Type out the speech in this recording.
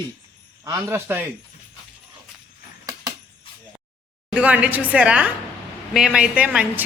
Andhra style. ఇదిగోండి చూసారా, మేమైతే మంచి.